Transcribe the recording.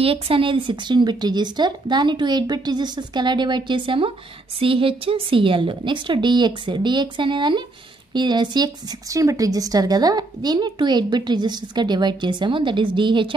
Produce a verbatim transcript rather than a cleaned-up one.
CX అనేది sixteen bit register. దాన్ని two eight bit రిజిస్టర్స్కి ఎలా డివైడ్ చేసాము? C H, C L. Next D X. D X అనేదాన్ని ఈ CX sixteen bit register కదా, దీన్ని two eight bit రిజిస్టర్స్గా divide చేసాము, that is DH.